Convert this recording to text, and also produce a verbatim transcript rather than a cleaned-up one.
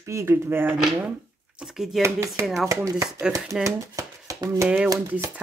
Gespiegelt werden. Ne? Es geht hier ein bisschen auch um das Öffnen, um Nähe und Distanz.